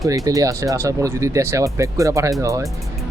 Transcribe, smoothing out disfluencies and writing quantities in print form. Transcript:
করে ইতালি আসে, আসার পরে যদি দেশে আবার প্যাক করে পাঠিয়ে দেওয়া হয়,